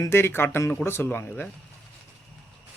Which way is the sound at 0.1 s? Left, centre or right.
Left.